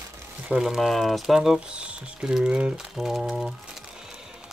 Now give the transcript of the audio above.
Det følger med standoffs, skruer og